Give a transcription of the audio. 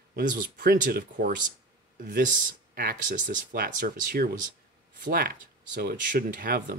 When this was printed, of course, this axis, this flat surface here, was flat, so it shouldn't have them.